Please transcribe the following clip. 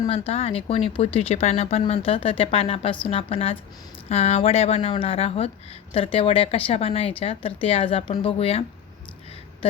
म्हणता आणि कोणी पोथीचे पानं पण म्हणतं. तर त्या पानापासून आपण आज वड्या बनवणार आहोत. तर त्या वड्या कशा बनायच्या तर ते आज आपण बघूया. तर.